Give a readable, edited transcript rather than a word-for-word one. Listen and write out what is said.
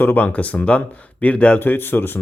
Soru Bankası'ndan bir deltoid sorusunu.